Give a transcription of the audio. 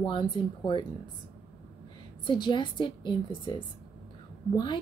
One's importance. Suggested emphasis. Why